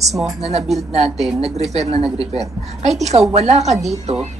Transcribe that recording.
Mo na na-build natin, nag-refer na nag-refer. Kahit ikaw, wala ka dito,